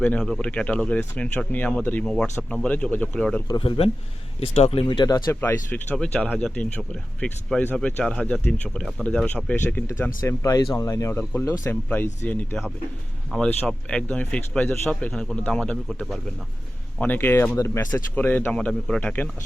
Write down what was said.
এভাবে করে ক্যাটালগের স্ক্রিনশট নিয়ে আমাদের ইমো হোয়াটসঅ্যাপ নম্বরে যোগাযোগ করে অর্ডার করে ফেলবেন। স্টক লিমিটেড আছে, প্রাইস ফিক্সড হবে 4300 করে, ফিক্সড প্রাইস হবে 4300 করে। আপনারা যারা শপে এসে কিনতে চান সেম প্রাইস, অনলাইনে অর্ডার করলেও সেম প্রাইস দিয়ে নিতে হবে। আমাদের শপ একদমই ফিক্সড প্রাইসের শপ, এখানে কোনো দামাদামি করতে পারবেন না। অনেকে আমাদের মেসেজ করে দামাদামি করে থাকেন।